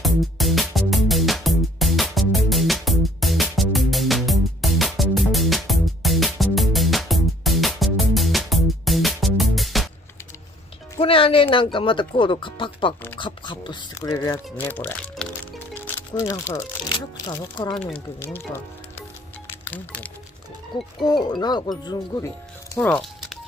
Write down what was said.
これはね、なんかまたコードパクパクカプカプしてくれるやつね、これ。これなんか、キャラクターわからんねんけど、なんか、ここ、なんかずんぐり。ほら。